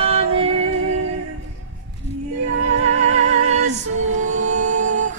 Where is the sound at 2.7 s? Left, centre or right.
Right.